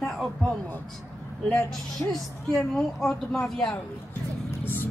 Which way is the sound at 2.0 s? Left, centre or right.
Left.